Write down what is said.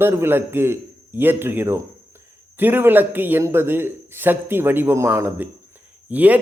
விளக்கு ஏற்றுகிறோம். திருவிளக்கு என்பது சக்தி வடிவமானது.